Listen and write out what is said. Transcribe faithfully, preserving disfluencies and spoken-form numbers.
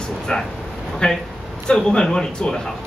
所在。OK，这个部分如果你做得好。